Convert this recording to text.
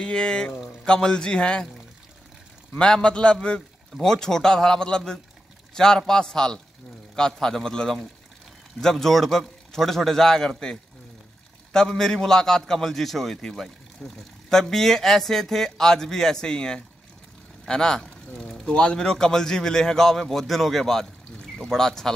ये कमल जी हैं। मैं मतलब बहुत छोटा था, मतलब 4-5 साल का था जब, मतलब हम जब जोड़ पर छोटे छोटे जाया करते, तब मेरी मुलाकात कमल जी से हुई थी भाई। तब भी ये ऐसे थे, आज भी ऐसे ही हैं, है ना। तो आज मेरे को कमल जी मिले हैं गांव में बहुत दिनों के बाद, तो बड़ा अच्छा।